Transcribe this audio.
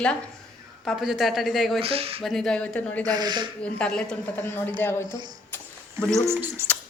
ಇಲ್ಲ, ಪಾಪ ಜೊತೆ ಆಟ ಆಡಿದ್ದೆ ಆಗೋಯ್ತು, ಬಂದಿದ್ದಾಗೋಯ್ತು, ನೋಡಿದ್ದಾಗೋಯ್ತು, ಇವನು ತರಲೆ ತುಂಟತನ ನೋಡಿದ್ದೆ ಆಗೋಯ್ತು. ಬಿಡಿ.